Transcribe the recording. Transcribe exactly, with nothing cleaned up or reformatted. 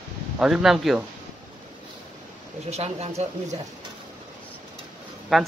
हजुरको नाम के हो? सुशान्त कान्छ मिर्जा। कान्छ।